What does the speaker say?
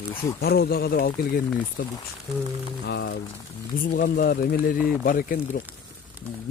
Ушу породага деп алып келгенибиз да булчу. Бузулгандар эмелери бар экен, бирок.